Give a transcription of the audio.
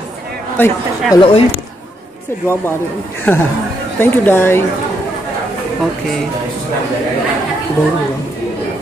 Ay, hala oy. Sa drama rin. Thank you, Dai. Okay. Go, go.